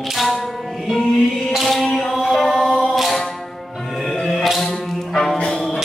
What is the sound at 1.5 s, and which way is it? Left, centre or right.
Chant, centre.